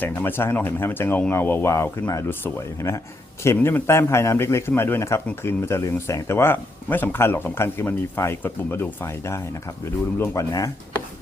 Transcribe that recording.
งธรรมชาติข้างนอกเห็นไหมฮะมันจะเงาเงาวาวๆขึ้นมาดูสวยเห็นไหมฮะเข็มเนี่ยมันแต้มพรายน้ำเล็กๆขึ้นมาด้วยนะครับกลางคืนมันจะเรืองแสงแต่ว่าไม่สำคัญหรอกสำคัญคือมันมีไฟกดปุ่มแล้วดูไฟได้นะครับเดี๋ยวดูรวมๆก่อนนะ